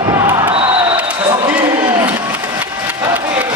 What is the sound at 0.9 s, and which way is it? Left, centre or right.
Basketball bounce, centre.